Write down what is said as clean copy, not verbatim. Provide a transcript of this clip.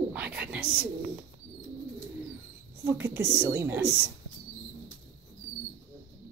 My goodness. Look at this silly mess.